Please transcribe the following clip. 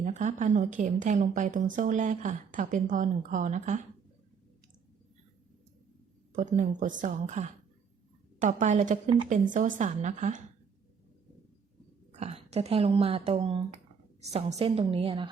นะคะพันหัวเข็มแทงลงไปตรงโซ่แรกค่ะ ถักเป็นพอหนึ่งคอนะคะ ปลด1ปลด2ค่ะ ต่อไปเราจะขึ้นเป็นโซ่3นะคะ ค่ะ จะแทงลงมาตรง2เส้นตรงนี้นะคะ